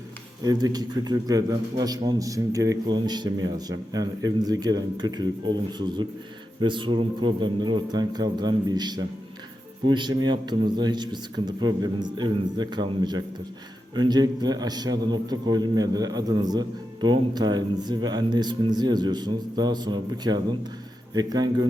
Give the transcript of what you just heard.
Evdeki kötülüklerden ulaşmanız için gerekli olan işlemi yazacağım. Yani evinize gelen kötülük, olumsuzluk ve sorun problemleri ortadan kaldıran bir işlem. Bu işlemi yaptığımızda hiçbir sıkıntı probleminiz evinizde kalmayacaktır. Öncelikle aşağıda nokta koyduğum yerlere adınızı, doğum tarihinizi ve anne isminizi yazıyorsunuz. Daha sonra bu kağıdın ekran görüntüsü